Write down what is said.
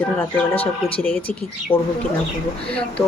জন্য রাতের বেলা সব গুছিয়ে রেখেছি, কী পরবো কি না পরবো। তো।